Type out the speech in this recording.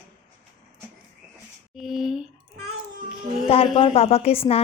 তারপর বাবাকে স্নান।